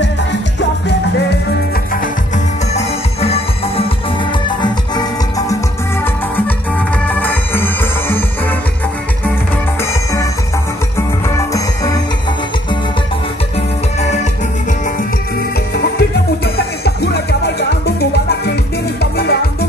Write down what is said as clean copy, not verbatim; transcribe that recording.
Aquella muchacha que está por acá bailando, toda la gente le está mirando.